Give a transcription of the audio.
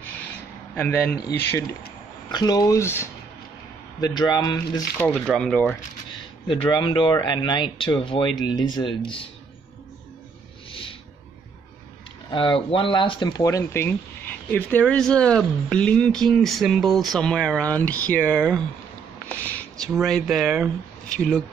And then you should close the drum. This is called the drum door. The drum door at night to avoid lizards. One last important thing. If there is a blinking symbol somewhere around here, it's right there. If you look